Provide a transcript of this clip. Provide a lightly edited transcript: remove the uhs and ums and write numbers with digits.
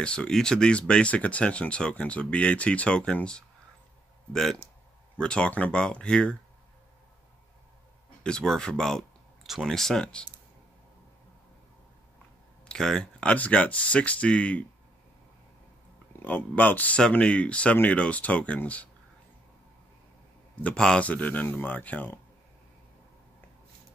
So each of these basic attention tokens, or BAT tokens that we're talking about here, is worth about 20 cents. Okay, I just got 60, about 70 of those tokens deposited into my account.